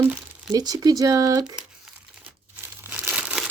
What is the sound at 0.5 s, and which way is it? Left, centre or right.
Speech, right.